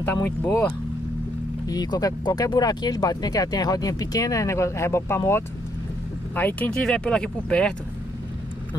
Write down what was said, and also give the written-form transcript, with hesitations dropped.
Tá muito boa. E qualquer buraquinho ele bate, né? Que tem a rodinha pequena, negócio, reboque pra moto. Aí quem tiver pelo aqui por perto,